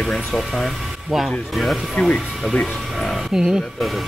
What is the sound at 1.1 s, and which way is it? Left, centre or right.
Speech, centre.